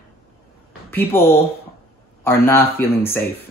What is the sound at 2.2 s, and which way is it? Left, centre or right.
Speech, centre.